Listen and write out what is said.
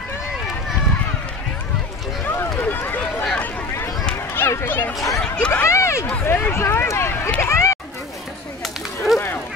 Oh, it's right there. Get the eggs! Get the eggs!